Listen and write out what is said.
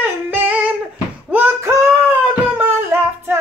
Men were called on my lifetime.